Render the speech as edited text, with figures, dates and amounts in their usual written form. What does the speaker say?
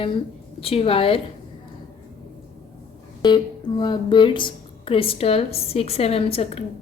ची wire, beads, crystal, 6 mmचं.